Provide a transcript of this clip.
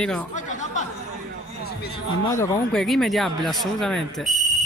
In modo comunque rimediabile assolutamente.